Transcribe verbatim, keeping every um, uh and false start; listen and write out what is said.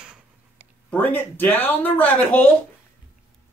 Bring it down the rabbit hole.